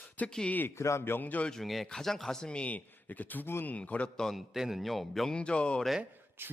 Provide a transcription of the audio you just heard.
특히 그러한 명절 중에 가장 가슴이 이렇게 두근거렸던 때는요, 명절에